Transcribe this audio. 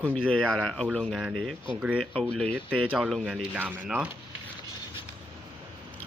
ခွင့်ပြုချက်ရတာအုတ်လုပ်ငန်းတွေကွန်ကရစ်အုတ်လေးသဲကျောက်လုပ်ငန်းတွေလာမယ်နော်။